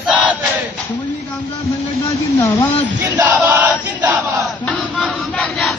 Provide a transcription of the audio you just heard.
श्रमजीवी कामगार संघटना जिंदाबाद. जिंदाबाद, जिंदाबाद.